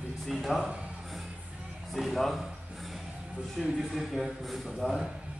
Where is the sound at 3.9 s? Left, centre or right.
Centre.